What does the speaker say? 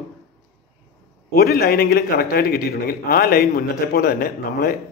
ഒരു ലൈനെങ്കിലും കറക്റ്റായിട്ട് കിട്ടിയിട്ടുണ്ടെങ്കിൽ ആ ലൈൻ മുന്നത്തെ പോലെ തന്നെ നമ്മളെ